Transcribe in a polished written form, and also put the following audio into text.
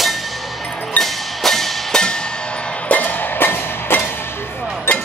(no speech)